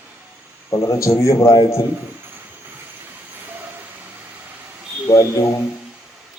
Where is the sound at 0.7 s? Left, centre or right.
Left.